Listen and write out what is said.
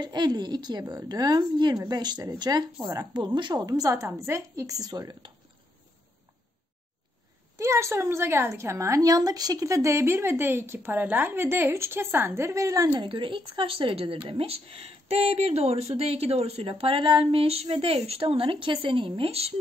50'yi 2'ye böldüm. 25 derece olarak bulmuş oldum. Zaten bize x'i soruyordu. Diğer sorumuza geldik hemen. Yandaki şekilde D1 ve D2 paralel ve D3 kesendir. Verilenlere göre x kaç derecedir demiş. D1 doğrusu D2 doğrusuyla paralelmiş ve D3 de onların keseniymiş.